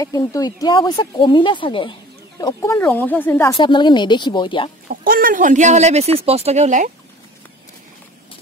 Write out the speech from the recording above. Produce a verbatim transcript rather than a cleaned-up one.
কিন্তু এতিয়া অৱশ্যে কমিলে চাগে। অকণমান ৰঙচুৱা চিন্তা আছে, আপোনালোকে নেদেখিব এতিয়া। অকণমান সন্ধিয়া হলে বেছি স্পষ্টকে ওলায়।